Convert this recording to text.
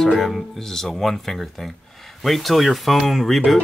Sorry, this is a one finger thing. Wait till your phone reboots.